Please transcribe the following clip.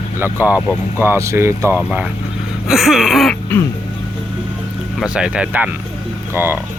แล้วก็ผมก็ซื้อต่อมา มาใส่ไททันก็